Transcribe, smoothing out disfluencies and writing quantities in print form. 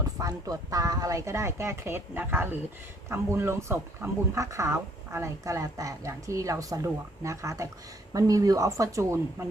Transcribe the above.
ฟันตรวจตาอะไรก็ได้แก้เคล็ดนะคะ หรือทำบุญลงศพทำบุญผ้าขาวอะไรก็แล้วแต่อย่างที่เราสะดวกนะคะ แต่มันมี Wheel of Fortune มัน